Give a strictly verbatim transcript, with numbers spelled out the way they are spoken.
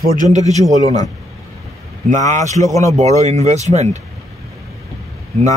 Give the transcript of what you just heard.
পর্যন্ত কিছু হলো না, না আসলো কোনো বড় ইনভেস্টমেন্ট, না।